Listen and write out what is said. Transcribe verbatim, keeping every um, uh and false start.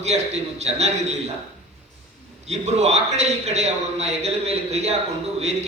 ಅಷ್ಟೇನು ಚೆನ್ನಾಗಿರಲಿಲ್ಲ. ಇಬ್ಬರು ಆ ಕಡೆ ಈ ಕಡೆ ಅವರನ್ನ ಹೆಗಲ ಮೇಲೆ ಕೈ ಹಾಕೊಂಡು ವೇದಿಕೆ.